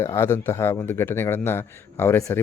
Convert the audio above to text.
ಆದಂತಹ ಒಂದು ಘಟನೆಗಳನ್ನು ಅವರೇ ಸರಿ.